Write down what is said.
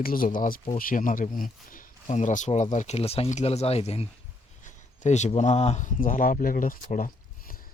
सांगितलंच होतं आज पाऊस येणार आहे म्हणून, 15-16 तारखेला सांगितलेलंच आहे त्यांनी. त्या हिशोबानं झाला आपल्याकडं थोडा.